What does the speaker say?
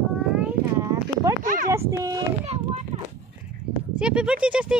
Happy birthday, Justin. Say happy birthday, Justin.